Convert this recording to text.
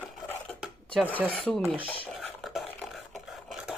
Ця вся суміш.